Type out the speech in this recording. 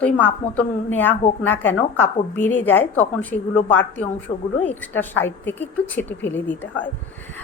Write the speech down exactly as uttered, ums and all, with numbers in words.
মাপ মতন নেওয়া হোক না কেন কাপড় বেড়ে যায়, তখন সেগুলো বাড়তি অংশগুলো এক্সট্রা সাইড থেকে একটু ছেঁটে ফেলে দিতে হয়।